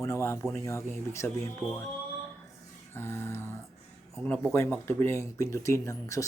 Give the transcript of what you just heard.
Unawaan po ninyo aking ibig sabihin po. At huwag na po kayo magtubiling pindutin ng